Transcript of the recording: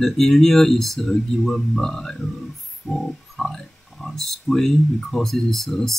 The area is given by 4 pi r square because this is a